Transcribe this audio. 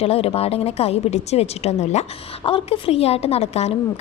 ഒരുപാട് ഇങ്ങനെ കൈ പിടിച്ച് വെച്ചിട്ടൊന്നുമില്ല. അവർക്ക് ഫ്രീ ആയിട്ട് നടക്കാനും.